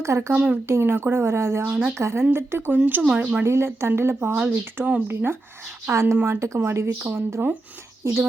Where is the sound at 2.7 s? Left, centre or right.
Right.